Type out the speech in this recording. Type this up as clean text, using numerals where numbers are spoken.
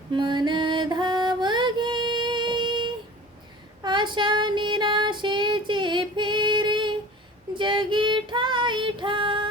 मन धाव घेई. आशा निराशेची फेरी जगी ठाई ठाई.